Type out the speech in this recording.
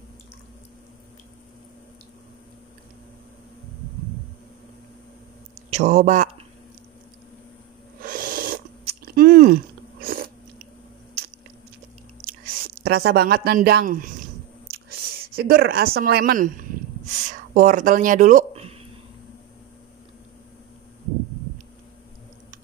Coba. Terasa banget nendang. Seger, asam lemon. Wortelnya dulu.